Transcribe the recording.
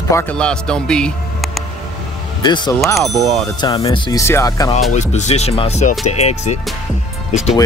Parking lots don't be this allowable all the time, man. So you see how I kind of always position myself to exit. It's the way.